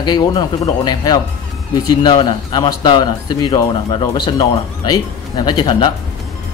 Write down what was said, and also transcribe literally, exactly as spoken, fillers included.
Cái uốn nó cái độ anh em thấy không? Beginner nè, Amateur nè, Semi Pro nè và Professional nè. Đấy, em thấy trên hình đó.